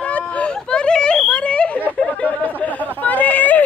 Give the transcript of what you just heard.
Pari! Pari! Pari!